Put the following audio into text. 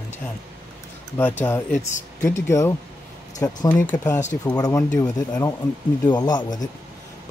But it's good to go. It's got plenty of capacity for what I want to do with it. I don't need to do a lot with it.